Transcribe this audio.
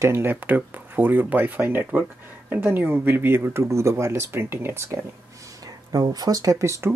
10 laptop for your Wi-Fi network, and then you will be able to do the wireless printing and scanning. Now first step is to